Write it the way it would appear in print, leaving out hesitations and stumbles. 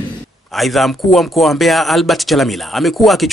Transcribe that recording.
Aidha, mkuu wa mkoa wa Mbeya Albert Chalamila amekuwa.